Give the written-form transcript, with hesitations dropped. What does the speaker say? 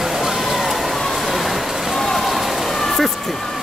50.